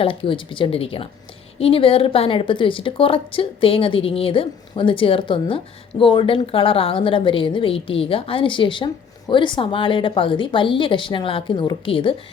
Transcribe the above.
ഇളക്കി യോജിപ്പിച്ചുകൊണ്ടിരിക്കണം. ഇനി വേറൊരു പാൻ അടുപ്പത്ത് വെച്ചിട്ട് കുറച്ച് തേങ്ങ തിരുങ്ങിയത് ഒന്ന് ചേർത്തൊന്ന് ഗോൾഡൻ കളർ ആകുന്നിടം വരെ ഒന്ന് വെയിറ്റ് ചെയ്യുക. അതിനുശേഷം ഒരു സവാളയുടെ പകുതി വലിയ കഷ്ണങ്ങളാക്കി നുറുക്കിയത്.